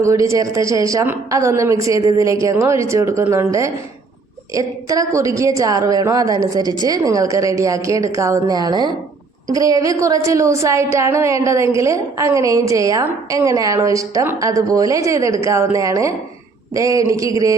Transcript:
കൂടി ചേർത്ത ശേഷം അതൊന്ന് മിക്സ് ചെയ്ത് ഇതിലേക്ക് അങ്ങ് ഒഴിച്ചു കൊടുക്കുന്നുണ്ട്. എത്ര കുറുകിയ ചാറ് വേണോ അതനുസരിച്ച് നിങ്ങൾക്ക് റെഡിയാക്കി എടുക്കാവുന്നതാണ്. ഗ്രേവി കുറച്ച് ലൂസായിട്ടാണ് വേണ്ടതെങ്കിൽ അങ്ങനെയും ചെയ്യാം. എങ്ങനെയാണോ ഇഷ്ടം അതുപോലെ ചെയ്തെടുക്കാവുന്നതാണ്. ദേ എനിക്ക് ഗ്രേവി.